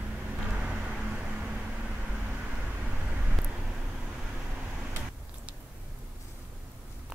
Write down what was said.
(no speech)